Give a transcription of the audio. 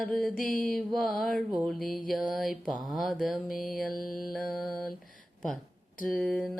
அறுதி வாழ்வொளியாய் பாதமே அல்லால் பற்று.